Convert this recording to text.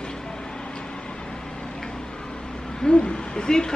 Is it?